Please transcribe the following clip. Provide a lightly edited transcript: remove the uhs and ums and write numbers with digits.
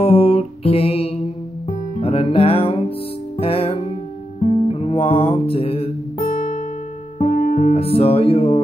Came unannounced and unwanted. I saw your